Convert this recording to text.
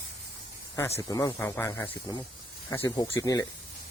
50หรือมั้งความกว้าง50หรือมั้ง50 60นี่แหละ